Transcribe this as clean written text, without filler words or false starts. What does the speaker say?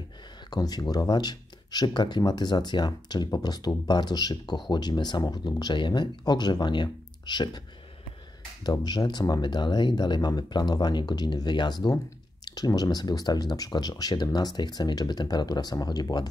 konfigurować. Szybka klimatyzacja, czyli po prostu bardzo szybko chłodzimy samochód lub grzejemy. Ogrzewanie szyb. Dobrze, co mamy dalej? Dalej mamy planowanie godziny wyjazdu, czyli możemy sobie ustawić na przykład, że o 17 chcemy mieć, żeby temperatura w samochodzie była